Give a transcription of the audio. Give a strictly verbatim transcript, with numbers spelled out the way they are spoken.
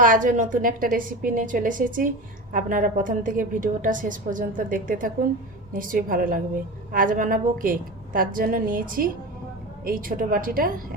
আজও নতুন একটা রেসিপি নিয়ে চলে এসেছি। আপনারা প্রথম থেকে ভিডিওটা শেষ পর্যন্ত দেখতে থাকুন, নিশ্চয়ই ভালো লাগবে। আজ বানাবো কেক, তার জন্য নিয়েছি এই ছোট বাটিটা।